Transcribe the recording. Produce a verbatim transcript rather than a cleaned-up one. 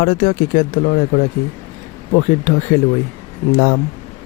ভাৰতীয় ক্ৰিকেট দলৰ এগৰাকী প্ৰসিদ্ধ খেলুৱৈ, নাম।